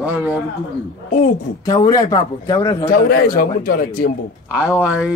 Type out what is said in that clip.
Uku. Taura ipapo, taura. Taurai zvamutaura, Tembo. Aiwa.